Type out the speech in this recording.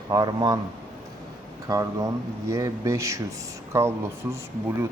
Harman Kardon Y500 kablosuz Bluetooth.